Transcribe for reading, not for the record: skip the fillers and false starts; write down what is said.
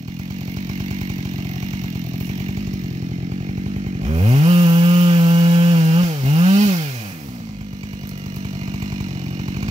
(no speech)